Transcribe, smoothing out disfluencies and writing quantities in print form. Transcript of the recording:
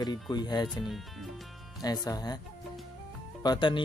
गरीब कोई है नहीं, ऐसा है। पता नहीं।